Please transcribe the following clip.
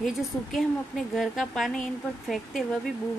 ये जो सूखे हम अपने घर का पानी इन पर फेंकते वह भी।